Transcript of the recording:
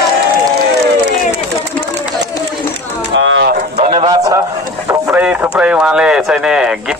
धन्यवाद छ। थुप्रै थुप्रै उहाँले चाहिँ नि गीत।